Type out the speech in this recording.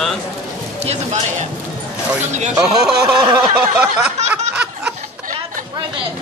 He hasn't bought it yet. Oh, Still negotiating. Oh. That's worth it.